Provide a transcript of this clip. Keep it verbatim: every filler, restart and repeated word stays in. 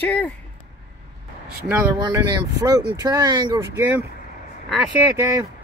Here. It's another one of them floating triangles, Jim. I see it, Dave.